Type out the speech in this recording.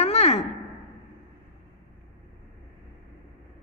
Ama.